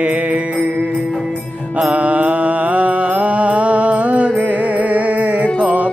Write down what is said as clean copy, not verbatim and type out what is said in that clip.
আরে।